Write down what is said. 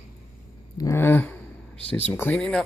Just need some cleaning up.